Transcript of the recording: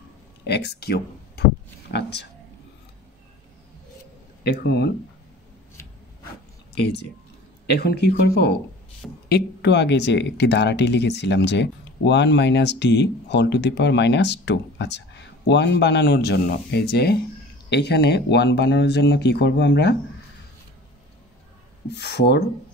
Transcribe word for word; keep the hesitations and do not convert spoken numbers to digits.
X cube. আচ্ছা, এখন এই যে এখন কি করব? একটু আগে যে একটি ধারাটি লিখেছিলাম যে one minus D whole to the power minus two. আচ্ছা, ওয়ান বানানোর জন্য, এই যে এইখানে ওয়ান বানানোর জন্য কি করব আমরা? ফোর।